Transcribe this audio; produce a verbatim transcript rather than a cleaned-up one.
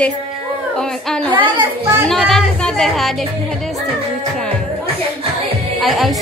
Oh my, oh no, that is, no, that is not the hardest. The hardest is which one? I, I'll.